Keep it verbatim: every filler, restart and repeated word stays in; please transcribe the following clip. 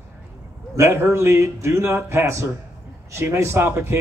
Let her lead. Do not pass her. She may stop occasionally.